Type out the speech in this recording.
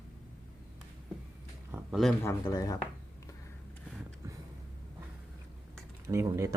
ครับมาเริ่มทำกันเลยครับ อันนี้ผมได้